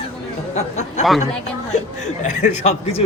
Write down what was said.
Black and white. সবকিছু।